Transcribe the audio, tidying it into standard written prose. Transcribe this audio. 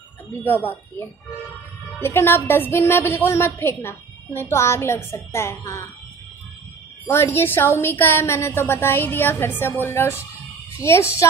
अभी वो बाकी है, लेकिन आप डस्टबिन में बिल्कुल मत फेंकना, नहीं तो आग लग सकता है। हाँ, और ये Xiaomi का है, मैंने तो बता ही दिया, फिर से बोल रहा हूँ ये।